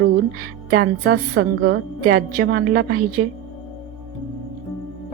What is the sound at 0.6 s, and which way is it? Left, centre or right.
A woman's voice, right.